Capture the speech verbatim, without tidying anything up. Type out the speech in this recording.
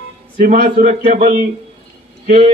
सीमा सुरक्षा बल के।